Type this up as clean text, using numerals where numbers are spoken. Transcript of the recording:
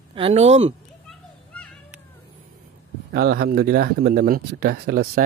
Anum. Alhamdulillah teman-teman, sudah selesai.